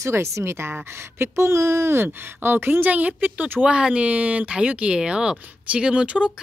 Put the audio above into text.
수가 있습니다. 백봉은 굉장히 햇빛도 좋아하는 다육이에요. 지금은 초록.